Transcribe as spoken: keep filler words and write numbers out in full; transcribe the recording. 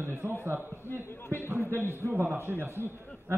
Naissance à pied Pétru d'Alistru, on va marcher, merci.